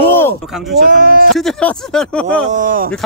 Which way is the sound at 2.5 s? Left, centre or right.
Right.